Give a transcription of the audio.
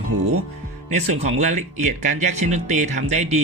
หู ในส่วนของรายละเอียดการแยกชิ้นดนตรีทำได้ดี